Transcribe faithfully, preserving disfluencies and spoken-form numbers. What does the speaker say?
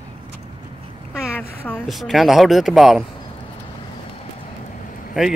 I have a phone. Just kind of hold it at the bottom. There you go.